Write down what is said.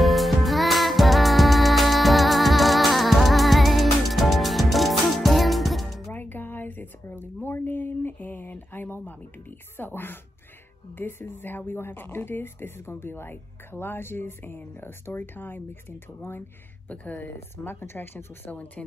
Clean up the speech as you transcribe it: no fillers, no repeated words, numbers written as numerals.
My heart beats so damn quick. All right, guys, it's early morning and I'm on mommy duty. So this is how we gonna have to do this. This is gonna be like collages and a story time mixed into one because my contractions were so intense.